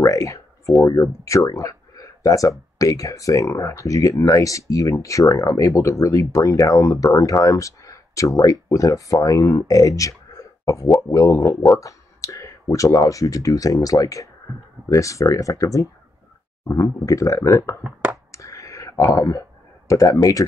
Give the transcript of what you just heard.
Ray for your curing. That's a big thing because you get nice, even curing. I'm able to really bring down the burn times to right within a fine edge of what will and won't work, which allows you to do things like this very effectively. We'll get to that in a minute. But that matrix